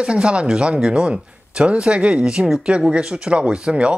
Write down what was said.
생산한 유산균은 전 세계 26개국에 수출하고 있으며